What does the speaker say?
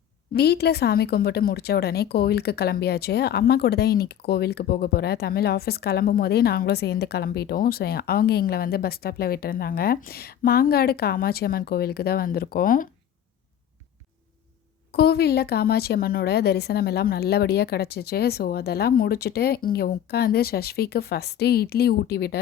வீட்டில் சாமி கும்பிட்டு முடித்த உடனே கோவிலுக்கு கிளம்பியாச்சு. அம்மா கூட தான் இன்றைக்கி கோவிலுக்கு போக போகிறேன். தமிழ் ஆஃபீஸ் கிளம்பும் போதே நாங்களும் சேர்ந்து கிளம்பிட்டோம். ஸோ அவங்க எங்களை வந்து பஸ் ஸ்டாப்பில் விட்டுருந்தாங்க. மாங்காடு காமாட்சி அம்மன் கோவிலுக்கு தான் வந்திருக்கோம். கோவிலில் காமாட்சி அம்மனோட தரிசனம் எல்லாம் நல்லபடியாக கிடச்சிச்சு. ஸோ அதெல்லாம் முடிச்சுட்டு இங்கே உட்காந்து சஷ்விக்கு ஃபஸ்ட்டு இட்லி ஊட்டி விட்டேன்.